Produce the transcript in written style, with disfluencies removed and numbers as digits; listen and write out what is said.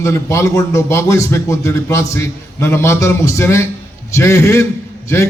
ಪಾಲ್ಗೊಂಡು ಭಾಗವಹಿಸಬೇಕು ಅಂತೇಳಿ ಪ್ರಾರ್ಥಿಸಿ ನನ್ನ ಮಾತನ್ನು ಮುಗಿಸ್ತೇನೆ. ಜೈ ಹಿಂದ್, ಜೈ.